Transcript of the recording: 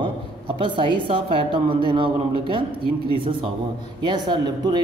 அப்போ size of atom வந்து என்ன ஆகும் நம்மளுக்கு? இன்க்ரீசஸ் ஆகும். ஏன் sir left to right?